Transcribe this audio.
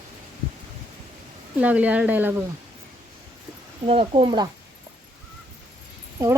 लागले आरडायला बघा. बघा कोंबडा. एवढा.